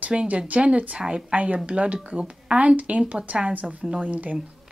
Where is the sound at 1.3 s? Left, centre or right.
Right.